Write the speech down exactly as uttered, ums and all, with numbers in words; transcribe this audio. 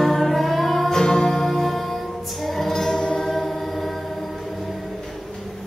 รักเธอ